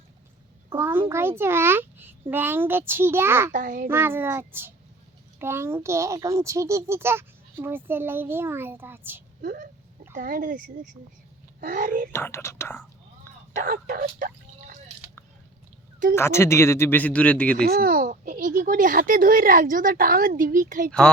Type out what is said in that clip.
কম খাইছে। হ্যাঁ, ব্যাংকে ছিড়া মাছ ধরছে, ব্যাংকে এখন ছিটি দিচ্ছে, বসে লাগিয়ে দিয়ে মাছ ধরছে। আরে। টা, টা, টা, টা। কাছের দিকে দে, তুই বেশি দূরের দিকে দিস. হ্যাঁ, এ কি করি হাতে ধরে রাখ, যত টামে দিবি খাইছে। হ্যাঁ।